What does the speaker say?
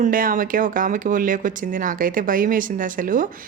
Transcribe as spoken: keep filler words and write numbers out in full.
ఉండే ఆమెకే ఒక ఆమెకి ఒళ్ళేకొచ్చింది. నాకైతే భయం వేసింది అసలు.